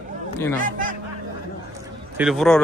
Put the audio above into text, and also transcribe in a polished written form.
Yine. Telefon.